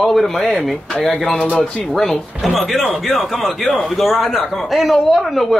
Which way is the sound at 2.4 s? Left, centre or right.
Centre.